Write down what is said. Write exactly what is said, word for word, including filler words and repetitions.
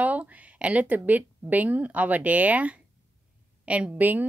And little bit pink over there and pink.